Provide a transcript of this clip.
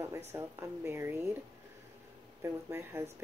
About myself, I'm married. Been with my husband.